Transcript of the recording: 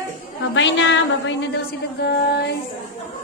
Bye-bye na. Bye-bye na daw sila, guys.